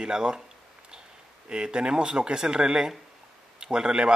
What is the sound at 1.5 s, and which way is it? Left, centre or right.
Speech, right.